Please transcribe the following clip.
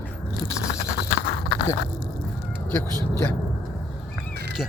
Gel. Gel kuzum gel. Gel.